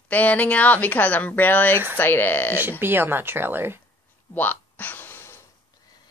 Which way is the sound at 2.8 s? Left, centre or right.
Right.